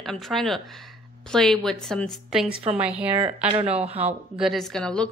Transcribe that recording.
I'm trying to play with some things for my hair. I don't know how good it's gonna look.